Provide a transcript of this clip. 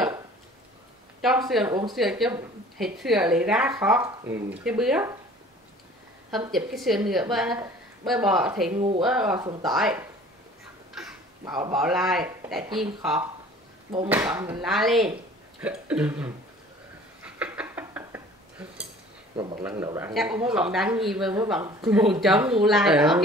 Cho sữa uống sữa chứ hết sữa lấy ra khó. Cái bữa không chụp cái sữa nữa bơ bỏ thấy ngủ bỏ xuống tỏi bỏ lại để chim khóc bố một con la lên. Mà bằng năng nấu ăn chắc ông bóng đang gì vừa mới bằng muốn cho ngủ lại đó.